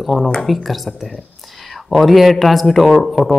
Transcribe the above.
On off भी कर सकते हैं। और ये है ट्रांसमिट और ऑटो।